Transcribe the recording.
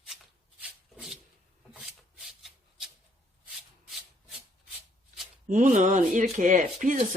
무는 이렇게 빚어서.